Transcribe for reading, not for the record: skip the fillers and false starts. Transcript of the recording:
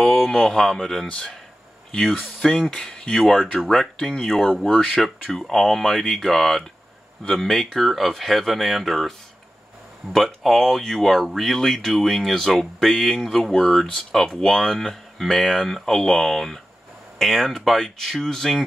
O Mohammedans, you think you are directing your worship to Almighty God, the maker of heaven and earth, but all you are really doing is obeying the words of one man alone. And by choosing